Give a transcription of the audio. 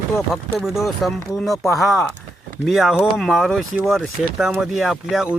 फक्त व्हिडिओ संपूर्ण पहा. मी आहो मारोशीवर शेतामध्ये आपल्या.